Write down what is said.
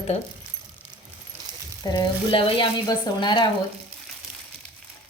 तर गुलाबही आम्ही बसवणार आहोत.